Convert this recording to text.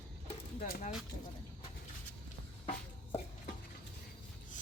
ধরেন আরেকটা করেন।